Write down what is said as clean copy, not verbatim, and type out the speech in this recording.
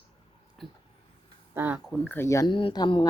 ตาคนขยันทำงาน